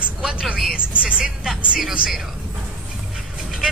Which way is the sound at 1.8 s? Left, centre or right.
Centre.